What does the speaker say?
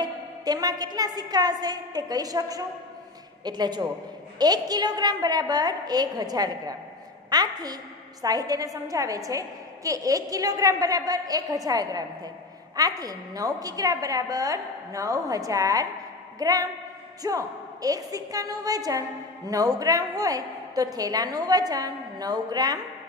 તેમાં કેટલા સિક્કા હશે તે કહી શકશો? એટલે જો 1 કિલોગ્રામ બરાબર 1000 ગ્રામ. આથી સાહિત્યને સમજાવે છે કે 1 કિલોગ્રામ બરાબર 1000 ગ્રામ થાય. આથી 9 કિગ્રા બરાબર 9000 ગ્રામ. જો એક સિક્કાનું વજન 9 ગ્રામ હોય તો થેલાનું વજન 9 ગ્રામ.